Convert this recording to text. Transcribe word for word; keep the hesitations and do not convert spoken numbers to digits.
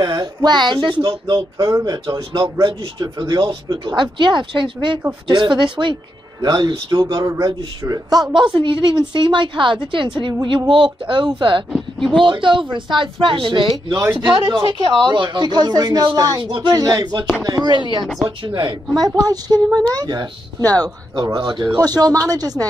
When because it's got no permit or it's not registered for the hospital. I've, yeah, I've changed the vehicle for, just Yeah. for this week. Now you've still got to register it. That wasn't, you didn't even see my car, did you? Until you, you walked over. You walked over and started threatening me to No, I did not. put a ticket on because Right, I'm gonna ring the there's no states. lines. Brilliant. What's your name? What's your name? Brilliant. What's your name? Am I obliged to give you my name? Yes. No. All right, I'll get it. What's your manager's name?